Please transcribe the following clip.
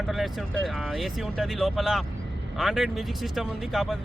Control AC ఉంటుంది, లోపల Android music system ఉంది. కాకపోతే.